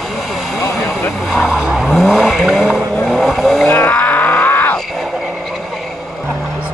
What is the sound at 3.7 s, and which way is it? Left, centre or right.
Groan, left.